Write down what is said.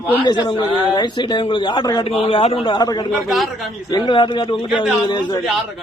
போக முடியாது சார். உங்களுக்கு ரைட் சைடு உங்களுக்கு ஆர்டர் காட்டுங்க. உங்களுக்கு ஆர்டர் காட்டுங்க. எங்களை ஆர்டர் காட்டு, உங்கள்கிட்ட கிடையாது சார்.